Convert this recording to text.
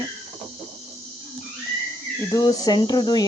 ಇದು ಸೆಂಟ್ರದು.